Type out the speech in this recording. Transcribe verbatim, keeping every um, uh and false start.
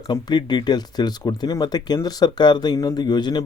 Complete details ತಿಳಿಸ್ಕೊಡ್ತೀನಿ. ಮತ್ತು ಕೇಂದ್ರ ಸರ್ಕಾರದ ಇನ್ನೊಂದು ಯೋಜನೆ.